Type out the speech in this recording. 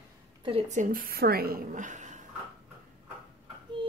that it's in frame.